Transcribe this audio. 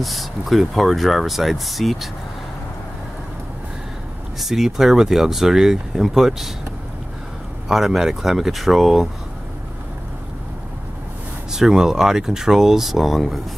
Including power driver's side seat, CD player with the auxiliary input, automatic climate control, steering wheel audio controls along with